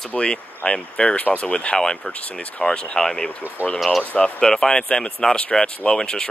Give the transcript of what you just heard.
I am very responsible with how I'm purchasing these cars and how I'm able to afford them and all that stuff. So to finance them, it's not a stretch, low interest